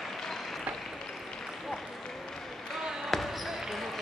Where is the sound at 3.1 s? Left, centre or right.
Centre.